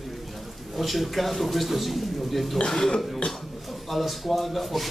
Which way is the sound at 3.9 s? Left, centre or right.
Centre.